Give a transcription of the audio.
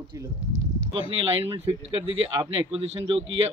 आप अपनी alignment fix कर दीजिए। आपने एक्विजिशन जो की है।